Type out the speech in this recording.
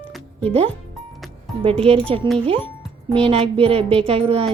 ಇದು ಬೆಟಗೇರಿ ಚಟ್ನಿಗೆ ಮೇನಾಗಿ ಬೇರೆ ಬೇಕಾಗಿರೋ.